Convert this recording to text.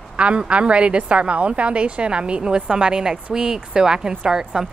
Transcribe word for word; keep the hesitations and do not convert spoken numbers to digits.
I'm, I'm ready to start my own foundation. I'm meeting with somebody next week so I can start something.